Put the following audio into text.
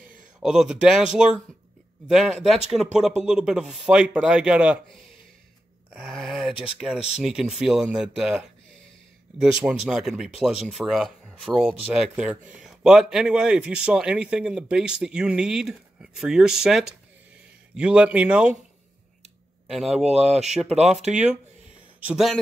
Although the Dazzler, that's going to put up a little bit of a fight, but I just got a sneaking feeling that this one's not going to be pleasant for old Zach there. But anyway, if you saw anything in the base that you need for your set, you let me know, and I will ship it off to you. So that